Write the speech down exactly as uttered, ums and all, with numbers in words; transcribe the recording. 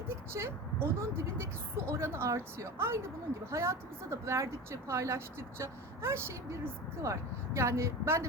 Verdikçe onun dibindeki su oranı artıyor. Aynı bunun gibi hayatımızda da verdikçe, paylaştıkça her şeyin bir rızkı var. Yani ben de